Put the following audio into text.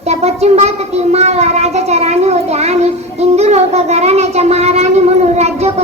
त्या पश्चिम भारतातील माळवा राजाच्या राणी होत्या आणि इंदूर होळकर घराण्याच्या महाराणी म्हणून राज्य.